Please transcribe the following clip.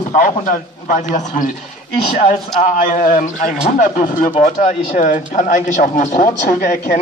Braucht und weil sie das will. Ich als A100-Befürworter, ich kann eigentlich auch nur Vorzüge erkennen.